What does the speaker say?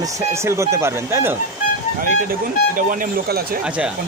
Sell করতে পারবেন, তাই তো? আর এটা দেখুন, এটা 1M local আছে। আচ্ছা।